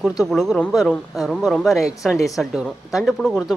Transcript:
குருத்து புழுக்கு ரொம்ப ரொம்ப ரொம்ப ரொம்ப எக்ஸலண்ட் ரிசல்ட் வரும். தண்டு புழு குருத்து.